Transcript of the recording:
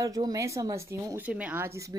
और जो मैं समझती हूँ उसे मैं आज इस।